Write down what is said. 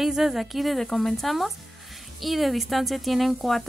Desde aquí, desde comenzamos, y de distancia tienen 4.